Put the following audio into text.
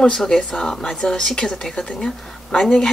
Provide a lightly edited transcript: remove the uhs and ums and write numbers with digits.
물 속에서 마저 식혀도 되거든요. 만약에.